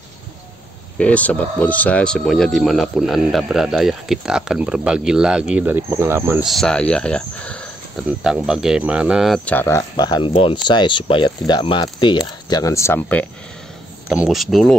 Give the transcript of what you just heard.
Oke sobat bonsai semuanya dimanapun Anda berada ya, kita akan berbagi lagi dari pengalaman saya ya, tentang bagaimana cara bahan bonsai supaya tidak mati ya. Jangan sampai tembus dulu.